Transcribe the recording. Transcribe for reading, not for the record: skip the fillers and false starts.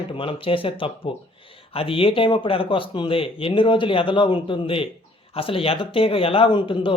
మనం చేసే తప్పు. అది ఏ టైం అప్పుడు ఎదకొస్తుంది, ఎన్ని రోజులు ఎదలో ఉంటుంది, అసలు ఎదతీగ ఎలా ఉంటుందో.